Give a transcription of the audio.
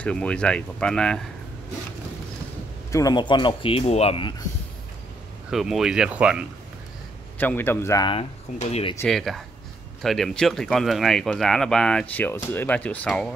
Khử mùi dày của Pana. Chung là một con lọc khí bù ẩm, khử mùi diệt khuẩn, trong cái tầm giá không có gì để chê cả. Thời điểm trước thì con này có giá là 3,5 triệu, 3,6 triệu.